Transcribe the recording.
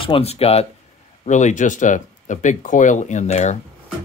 This one's got really just a big coil in there.